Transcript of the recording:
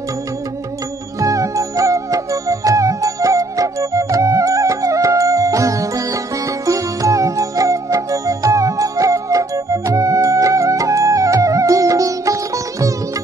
(no speech)